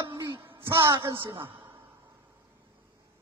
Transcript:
Mi fa kan si hna.